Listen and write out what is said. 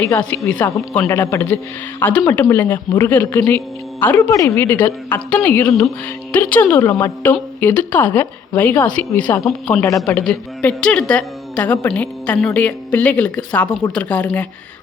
வைகாசி விசாகம் கொண்டாடப்படுது. அது மட்டும் இல்லைங்க, முருகருக்குன்னு அறுபடை வீடுகள் அத்தனை இருந்தும் திருச்செந்தூரில் மட்டும் எதுக்காக வைகாசி விசாகம் கொண்டாடப்படுது? பெற்றெடுத்த தகப்பனே தன்னுடைய பிள்ளைகளுக்கு சாபம் கொடுத்துருக்காருங்க.